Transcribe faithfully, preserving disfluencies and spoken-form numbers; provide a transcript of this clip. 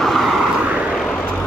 (no speech)